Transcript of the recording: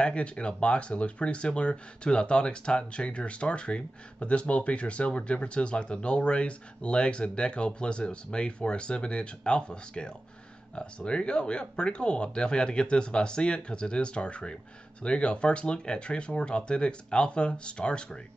Package in a box that looks pretty similar to the Authenticx Titan Changer Starscream, but this mold features several differences like the null rays, legs, and deco, plus it was made for a 7-inch alpha scale. So there you go. Yeah, pretty cool. I'll definitely have to get this if I see it because it is Starscream. So there you go. First look at Transformers Authentics Alpha Starscream.